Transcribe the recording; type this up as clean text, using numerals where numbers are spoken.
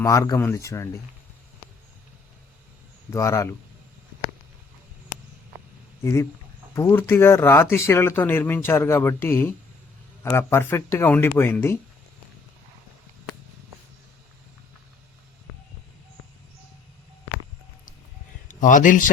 మార్గం ఉంది చూడండి, ద్వారాలు. ఇది పూర్తిగా రాతి శిలలతో నిర్మించారు కాబట్టి అలా పర్ఫెక్ట్గా ఉండిపోయింది. ఆదిల్.